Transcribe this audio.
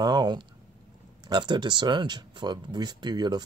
Now, after the surge, for a brief period of